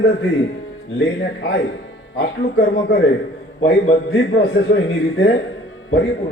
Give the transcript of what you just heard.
અંદરથી લઈને ખાય, આટલું કર્મ કરે, પછી બધી પ્રોસેસો એની રીતે પરિપૂર્ણ.